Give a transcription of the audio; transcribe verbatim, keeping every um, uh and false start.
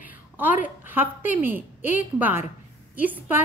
और हफ्ते में एक बार इस पर।